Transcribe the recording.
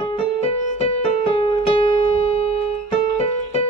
(no speech)